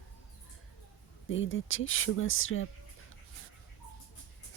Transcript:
দিয়ে দিচ্ছি sugar syrup.